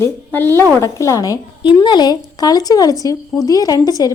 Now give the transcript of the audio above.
നല്ല ഉടക്കിലാണേ. ഇന്നലെ കളിച്ച് കളിച്ച് പുതിയ രണ്ട് ചെരുപ്പ്.